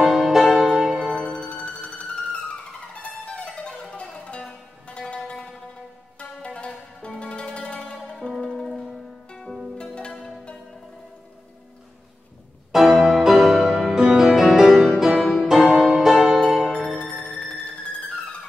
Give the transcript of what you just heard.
(no speech)